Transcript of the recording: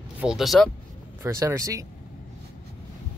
Fold this up for a center seat.